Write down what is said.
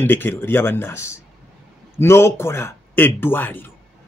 Ettendekero ery'abannansi n'okola eddwaliro.